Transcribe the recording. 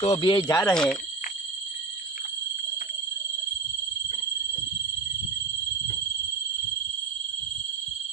तो अभी ये जा रहे हैं।